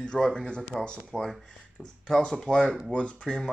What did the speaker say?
Driving as a power supply. The power supply was pretty